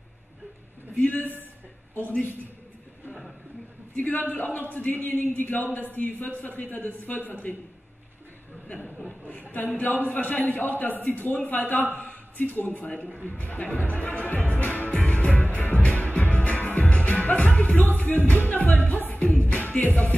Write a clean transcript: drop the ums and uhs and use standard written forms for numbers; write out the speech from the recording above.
Vieles auch nicht. Sie gehören wohl auch noch zu denjenigen, die glauben, dass die Volksvertreter das Volk vertreten. Na, dann glauben Sie wahrscheinlich auch, dass Zitronenfalter Zitronen falten. Nein. Was habe ich bloß für einen wundervollen Posten, der es auf